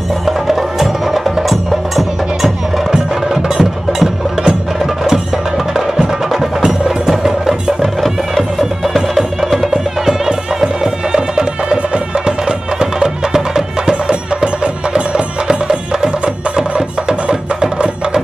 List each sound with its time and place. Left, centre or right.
0.2 s wood block: centre
2.9 s music: centre
5.9 s music: centre
10.2 s music: centre
17.3 s music: right